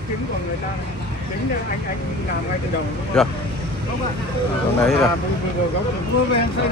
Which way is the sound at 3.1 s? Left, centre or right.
Centre.